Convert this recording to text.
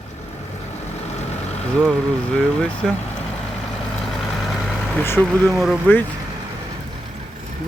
Загрузилися. І що будемо робити?